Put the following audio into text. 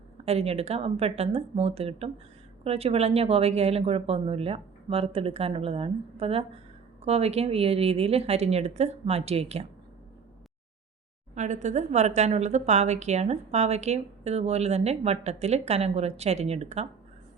അരിഞ്ഞെടുക്കാം. അപ്പം പെട്ടെന്ന് മൂത്ത് കിട്ടും. കുറച്ച് വിളഞ്ഞ കോവയ്ക്കായാലും കുഴപ്പമൊന്നുമില്ല, വറുത്തെടുക്കാനുള്ളതാണ്. അപ്പോൾ അതാ കോവയ്ക്കയും ഈ ഒരു രീതിയിൽ അരിഞ്ഞെടുത്ത് മാറ്റി വയ്ക്കാം. അടുത്തത് വറുക്കാനുള്ളത് പാവയ്ക്കയാണ്. പാവയ്ക്കയും ഇതുപോലെ തന്നെ വട്ടത്തിൽ കനം കുറച്ച് അരിഞ്ഞെടുക്കാം.